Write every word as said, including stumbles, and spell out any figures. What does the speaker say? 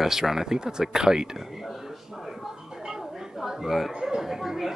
Restaurant. I think that's a kite. But.